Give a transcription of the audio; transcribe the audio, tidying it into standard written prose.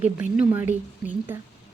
ಬೆನ್ನು ಮಾಡಿ ನಿಂತ.